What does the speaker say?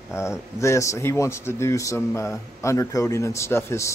This, he wants to do some undercoating and stuff.